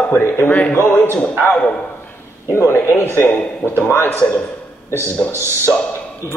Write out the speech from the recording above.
With it. And when you go into an album, you go into anything with the mindset of this is gonna suck.